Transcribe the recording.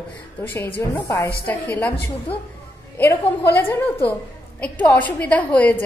তো সেই জন্য পায়েসটা খেলাম শুধু। এরকম হলে জানো তো একটু অসুবিধা হয়ে যায়।